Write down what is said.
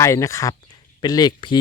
นะครับ เป็นเลขผี